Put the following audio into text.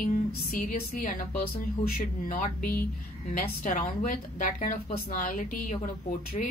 Seriously and a person who should not be messed around with. That kind of personality you're going to portray.